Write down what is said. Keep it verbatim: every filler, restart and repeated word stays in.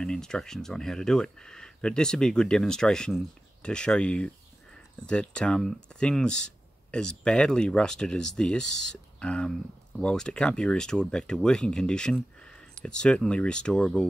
Instructions on how to do it. But this would be a good demonstration to show you that um, things as badly rusted as this, um, whilst it can't be restored back to working condition, it's certainly restorable.